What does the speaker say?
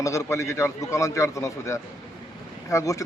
नगरपालिकेच्या अडचण, दुकानांची अडचण असू द्या, ह्या गोष्टी.